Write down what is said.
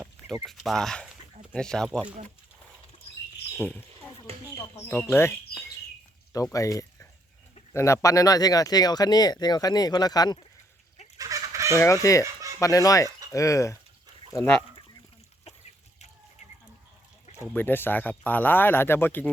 ตกปลา ในสาบออก ตกเลย ตกไอ้ นั่นน่ะปั้นน้อยๆเท่งเอาเท่งเอาคันนี้เท่งเอาคันนี้คนละคัน คนละคันที่ปั้นน้อยๆเออ นั่นน่ะ ตกเบ็ดในสาครับปลาหลายหลายแต่บ่กิน